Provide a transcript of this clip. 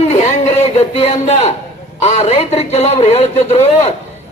ಹೆಂಗ್ರಿ ಗತಿ ಅಂದ. ಆ ರೈತರು ಕೆಲವೊಬ್ರು ಹೇಳ್ತಿದ್ರು.